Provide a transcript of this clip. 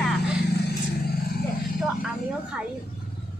তো আমিও খাই।